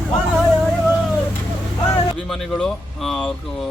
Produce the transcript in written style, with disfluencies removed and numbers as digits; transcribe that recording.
ಅಭಿಮಾನಿಗಳು ಅವ್ರ.